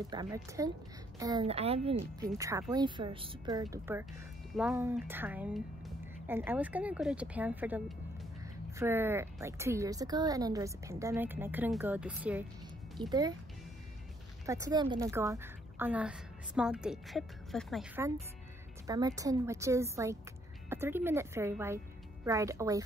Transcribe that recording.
Bremerton, and I haven't been traveling for a super duper long time, and I was gonna go to Japan for like 2 years ago, and then there was a pandemic and I couldn't go this year either. But today I'm gonna go on a small day trip with my friends to Bremerton, which is like a 30-minute ferry ride away.